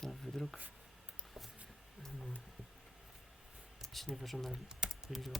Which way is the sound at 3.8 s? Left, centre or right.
Centre.